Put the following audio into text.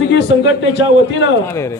संघटनेच्या वतीनं.